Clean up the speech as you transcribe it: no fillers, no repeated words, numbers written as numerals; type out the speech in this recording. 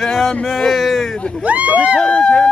Handmade. He put his hand.